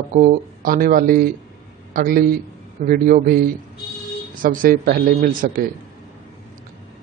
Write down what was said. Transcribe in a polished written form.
आपको आने वाली अगली वीडियो भी सबसे पहले मिल सके।